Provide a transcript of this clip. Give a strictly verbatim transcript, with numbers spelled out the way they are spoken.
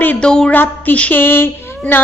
দৌরাত্মি সে। না।